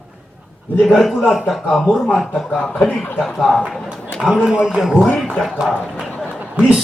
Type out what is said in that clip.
म्हणजे घरकुलात टक्का, मुरमात टक्का, खडीत टक्का, अंगणवाडीच्या घोगरीत टक्का. ही.